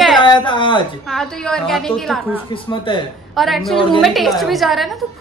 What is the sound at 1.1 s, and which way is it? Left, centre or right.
A woman's voice, centre.